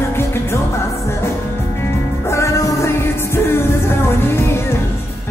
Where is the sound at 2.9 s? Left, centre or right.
Left.